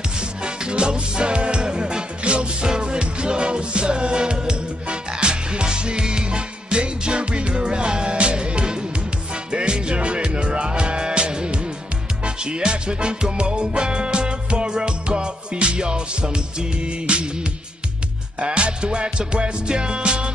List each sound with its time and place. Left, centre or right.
0.2 s music: right
2.2 s music: right